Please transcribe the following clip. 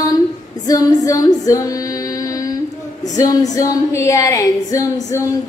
Zoom, zoom, zoom. Zoom, zoom here and zoom, zoom.